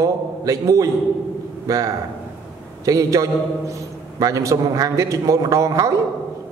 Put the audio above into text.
លេខ1បាទអញ្ចឹងយើងចុចបាទខ្ញុំសូមបង្ហាញទៀតចុចម៉ូតម្ដងហើយ។